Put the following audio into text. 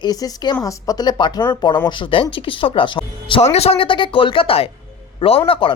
SSKM হাসপাতালে পাঠানোর পরামর্শ দেন চিকিৎসকরা। সঙ্গে সঙ্গে তাকে কলকাতায় রওনা করানো।